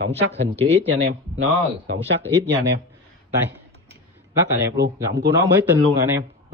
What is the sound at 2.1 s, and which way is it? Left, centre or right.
Speech, right.